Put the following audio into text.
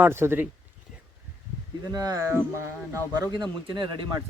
ಮಾಡಿಸಿದ್ರಿ? ಇದನ್ನ ನಾವು ಬರೋಕ್ಕಿಂತ ಮುಂಚೆನೇ ರೆಡಿ ಮಾಡಿಸಿ.